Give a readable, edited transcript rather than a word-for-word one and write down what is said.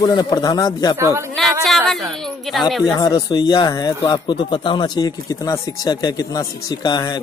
बोले ना प्रधानाध्यापक ना चावल। आप यहाँ रसोईया हैं तो आपको तो पता होना चाहिए कि कितना शिक्षक है, कितना शिक्षिका है।